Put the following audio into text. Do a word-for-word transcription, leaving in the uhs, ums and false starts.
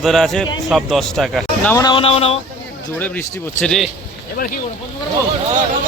আছে সব দশ টাকা। নামো নামো নামো নামো, জোরে বৃষ্টি পড়ছে রে। এবার কি করবো?